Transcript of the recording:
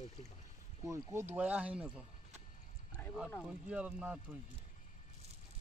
কই কো দুবাই আহি না তো। আর তুই কি আর না তুই কি।